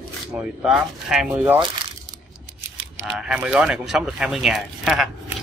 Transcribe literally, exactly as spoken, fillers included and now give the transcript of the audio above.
mười tám, hai mươi gói. À, hai mươi gói này cũng sống được hai mươi ngày.